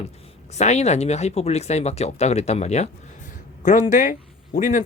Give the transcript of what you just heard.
사인 아니면 hyperbolic 사인밖에 없다 그랬단 말이야. 그런데 우리는